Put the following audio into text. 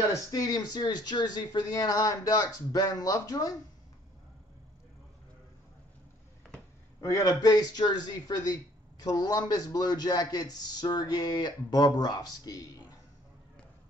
Got a Stadium Series jersey for the Anaheim Ducks, Ben Lovejoy. We got a base jersey for the Columbus Blue Jackets, Sergei Bobrovsky.